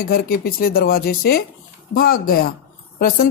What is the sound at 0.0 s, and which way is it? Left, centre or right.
A woman's voice, left.